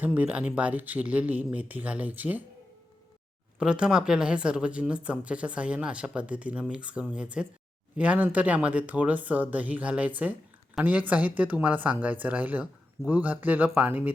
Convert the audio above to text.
कोथिंबीर आणि बारीक चिरलेली मेथी घालायची आहे. प्रथम आपल्याला हे सर्व जिन्नस चमच्याच्या साहाय्यानं अशा पद्धतीनं मिक्स करून घ्यायचे आहेत. यानंतर यामध्ये थोडंसं दही घालायचं आहे आणि एक साहित्य तुम्हाला सांगायचं राहिलं, गूळ घातलेलं पाणी मी.